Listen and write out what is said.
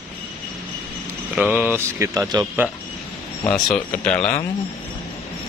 Terus kita coba masuk ke dalam.